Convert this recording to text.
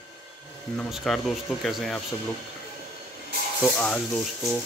नमस्कार दोस्तों, कैसे हैं आप सब लोग। तो आज दोस्तों।